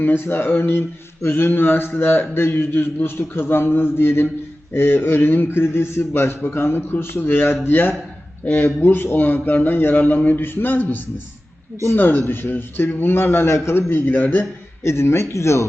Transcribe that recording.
Mesela örneğin özel üniversitelerde %100 burslu kazandınız diyelim. Öğrenim kredisi, başbakanlık kursu veya diğer burs olanaklarından yararlanmayı düşünmez misiniz? Bunları da düşünürüz. Tabii bunlarla alakalı bilgiler de edinmek güzel olur.